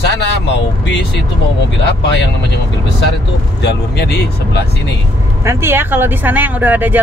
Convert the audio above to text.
Sana mau bis itu mau mobil apa, yang namanya mobil besar itu jalurnya di sebelah sini. Nanti ya kalau di sana yang udah ada.